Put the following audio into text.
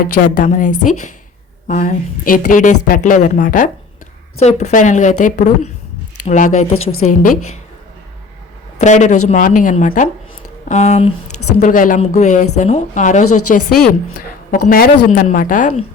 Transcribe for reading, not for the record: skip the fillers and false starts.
చేద్దామనేసి ఈ 3 days పెట్టలేదన్నమాట. So ఇప్పుడు ఫైనల్గా అయితే ఇప్పుడు వ్లాగ్ అయితే చూసేయండి. ఫ్రైడే రోజు మార్నింగ్ అనమాట. సింపుల్గా ఇలా ముగ్గు వేసేసాను. ఆ రోజు వచ్చేసి ఒక మ్యారేజ్ ఉందన్నమాట.